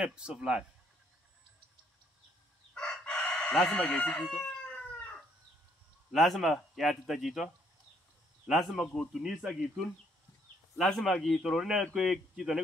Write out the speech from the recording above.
Steps of life. Lazima kesich chito. Lazima keyatita chito. Lazima kotunis ak kitun. Lazima kitoror inendet koek chito ne